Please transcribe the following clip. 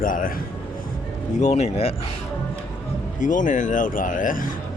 ထားတယ်မီးပုံးနေနဲ့မီးပုံးနေနဲ့လောက်ထားတယ်။